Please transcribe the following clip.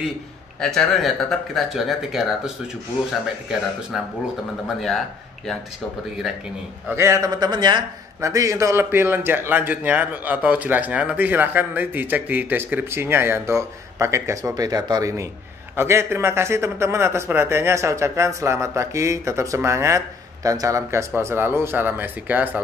Eceran ya tetap kita jualnya 370 sampai 360 teman-teman ya, yang Discovery Rack ini. Oke ya teman-teman ya. Nanti untuk lebih lanjutnya atau jelasnya nanti silahkan nanti dicek di deskripsinya ya untuk paket Gaspol Predator ini. Oke, terima kasih teman-teman atas perhatiannya. Saya ucapkan selamat pagi, tetap semangat dan salam gaspol selalu, salam S3 selalu.